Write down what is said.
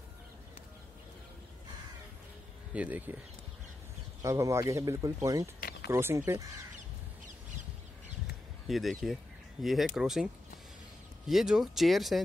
ये देखिए, अब हम आगे हैं बिल्कुल पॉइंट क्रॉसिंग पे। ये देखिए, ये है क्रॉसिंग। ये जो चेयर्स हैं।